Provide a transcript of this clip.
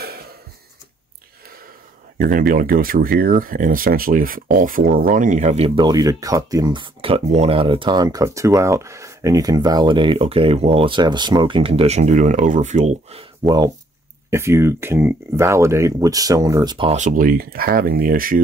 You're going to be able to go through here, and essentially if all four are running, you have the ability to cut one out at a time, cut two out, and you can validate, okay, well, let's say I have a smoking condition due to an overfuel. Well, if you can validate which cylinder is possibly having the issue,